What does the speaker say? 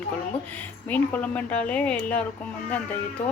குழம்பு. மீன் குழம்புன்றாலே எல்லாருக்கும் வந்து அந்த.